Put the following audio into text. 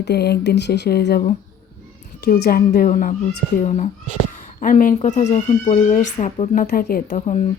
একদিন শেষ হয়ে যাব, কেউ জানবেও না, বুঝবেও না। আর মেন কথা, যখন পরিবারের সাপোর্ট না থাকে তখন।